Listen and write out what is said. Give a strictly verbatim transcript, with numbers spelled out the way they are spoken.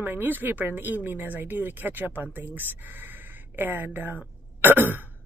My newspaper in the evening, as I do to catch up on things. And uh,